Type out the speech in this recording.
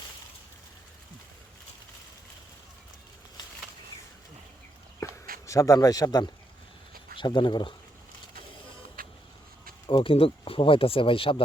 সাবধান ভাই, সাবধান, সাবধানে করো। ও কিন্তু ফোফাইতেছে ভাই, সাবধান।